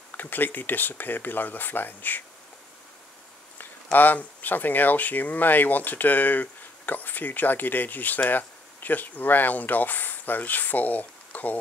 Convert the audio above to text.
completely disappear below the flange. Something else you may want to do, got a few jagged edges there, just round off those four corners.